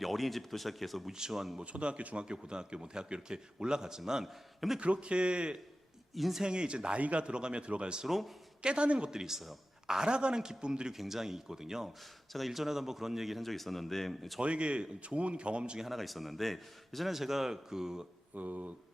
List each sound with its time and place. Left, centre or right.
0.0 s a man's voice: centre
1.6 s a man's voice: right
4.8 s a man's voice: right
6.1 s a man's voice: centre
6.4 s a man's voice: right
8.0 s a man's voice: centre
8.6 s a man's voice: right
9.0 s a man's voice: centre
10.9 s speech: centre
12.3 s a man's voice: centre
14.4 s a man's voice: right
15.8 s a man's voice: centre
17.1 s speech: centre
18.3 s speech: right